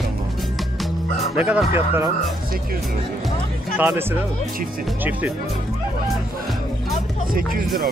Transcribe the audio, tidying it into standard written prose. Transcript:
Ne kadar fiyatlar abi? 800 lira. Tanesi değil mi? Çifti. Çifti. 800 lira.